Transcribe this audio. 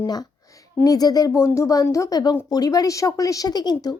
না। নিজেদের বন্ধুবান্ধব এবং পরিবারের সকলের সাথে কিন্তু।